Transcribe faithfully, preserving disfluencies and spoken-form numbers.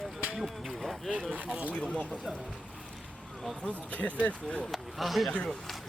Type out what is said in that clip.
이거 뭐야? 아, 목이 너무 아파. 아, 그래서 개쎄했어. 아,